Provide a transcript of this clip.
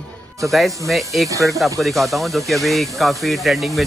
तो गाइस मैं एक प्रोडक्ट आपको दिखाता हूँ जो कि अभी काफ़ी ट्रेंडिंग में।